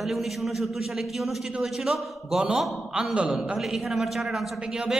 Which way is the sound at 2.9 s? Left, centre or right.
Centre.